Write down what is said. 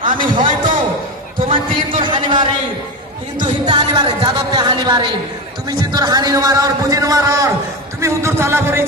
Ami hoito tomar iddur hani pari, hintu hitte hani pari, jadotte hani pari. Tumi jiddur hani no paror, buji no paror, tumi huddur tola puri.